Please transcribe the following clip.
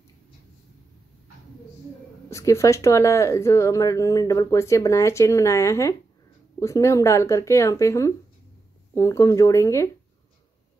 उसके फर्स्ट वाला जो हमारे डबल क्रोशिया बनाया, चेन बनाया है, उसमें हम डाल करके यहाँ पे हम उनको हम जोड़ेंगे।